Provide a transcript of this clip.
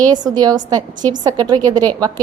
IAS ഉദ്യോഗസ്ഥൻ chief സെക്രട്ടറിക്കെതിരെ വക്കീൽ.